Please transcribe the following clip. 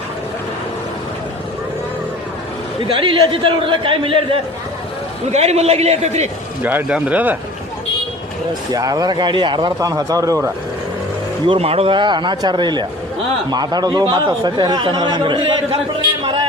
ಈ ಗಾಡಿ ಇಲ್ಲಿ ಹಚ್ಚೈತೆ ನೋಡ್ರಲ್ಲ, ಟೈಮ್ ಇಲ್ಲೇ ಇದೆ. ಇವ್ ಗಾಡಿ ಮಲ್ಲಾಗಿಲ್ಲೇ ಇರ್ತೈತ್ರಿ. ಗಾಡಿ ಅಂದ್ರೆ ಅದ ಯಾರ್ದಾರ ಗಾಡಿ ಯಾರ್ದಾರ ತಂದು ಹಚ್ಚಾವ್ರಿ ಇವ್ರ. ಇವ್ರು ಮಾಡೋದ ಅನಾಚಾರ ಇಲ್ಲಿ. ಮಾತಾಡೋದು ಮತ್ತು ಸತ್ಯ ಹರಿಶ್ಚಂದ್ರ ನಂಗ್ರಿ.